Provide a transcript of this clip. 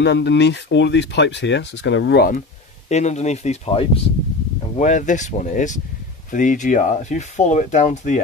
Underneath all of these pipes here, so it's going to run in underneath these pipes, and where this one is for the EGR, if you follow it down to the